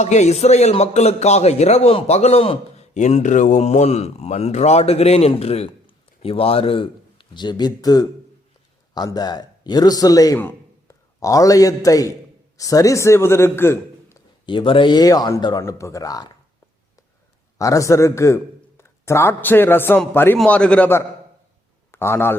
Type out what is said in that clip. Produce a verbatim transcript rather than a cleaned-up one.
Israel மக்களுக்காக இரவும் பகலும் இன்று உம் முன் மன்றாடுகிறேன் என்று இவ்வாறு ஜெபித்து அந்த எருசலேம் ஆலயத்தை சரி செய்வதற்கு இவரையே ஆண்டவர் அனுப்புகிறார். அரசருக்கு திராட்சை ரசம் பரிமாறுகிறவர். ஆனால்.